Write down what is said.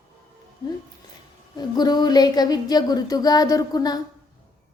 గురువు లేక విద్య గురుతుగా దొరుకునా?